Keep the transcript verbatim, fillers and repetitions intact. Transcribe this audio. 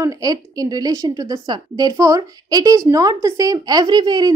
On Earth in relation to the sun. Therefore, it is not the same everywhere in.